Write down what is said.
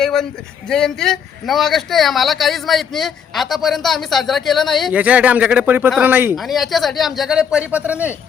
जयंती 9 August आहे, आम्हाला काहीच माहित नाही. आतापर्यंत आम्ही साजरा केला नाही. याच्यासाठी आमच्याकडे परिपत्र नाही. आणि याच्यासाठी आमच्याकडे परिपत्र नाही.